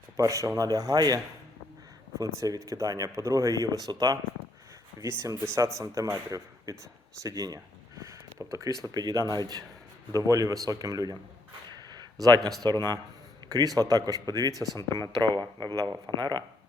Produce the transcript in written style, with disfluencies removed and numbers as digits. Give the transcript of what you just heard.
По-перше, вона лягає, функція відкидання. По-друге, її висота 80 см від сидіння. Тобто крісло підійде навіть доволі високим людям. Задня сторона крісла також, подивіться, сантиметрова меблева фанера.